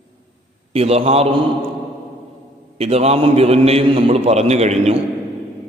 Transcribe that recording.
ഇദ്ഹാറും ഇദ്ഗാമും ബിഗുന്നയും നമ്മൾ പറഞ്ഞു കഴിഞ്ഞു.